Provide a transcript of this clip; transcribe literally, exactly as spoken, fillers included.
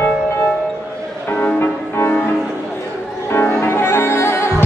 (no speech)